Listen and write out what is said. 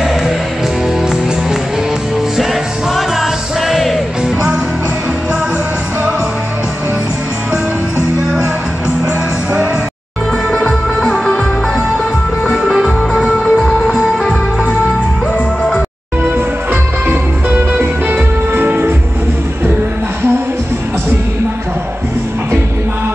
That's what I say. Here in the house, I see my car. I think my.